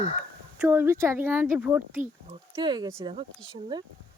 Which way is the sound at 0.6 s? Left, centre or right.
Centre.